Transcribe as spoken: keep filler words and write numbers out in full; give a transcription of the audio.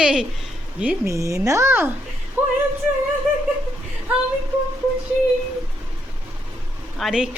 এ মেয়ে না? হয়েছে, আমি খুব খুশি। আরে।